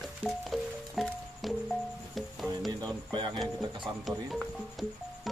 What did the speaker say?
Nah, ini daun kepayang yang kita kesantori.